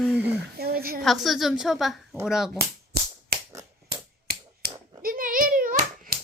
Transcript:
너무 잘한다. 박수 좀 쳐봐. 오라고. 리나 이리 와.